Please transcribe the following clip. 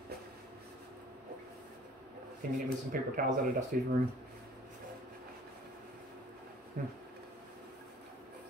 Can you get me some paper towels out of Dusty's room?